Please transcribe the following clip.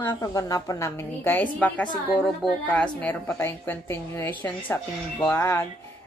Mga kaganapan namin, guys. Baka siguro bukas meron pa tayong continuation sa ating vlog.